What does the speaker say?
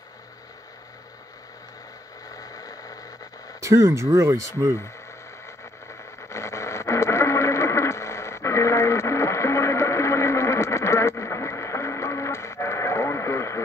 Tunes really smooth.